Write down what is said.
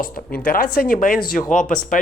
Інтеграція Nymane з його безпечною.